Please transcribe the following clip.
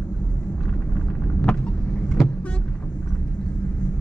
(no speech)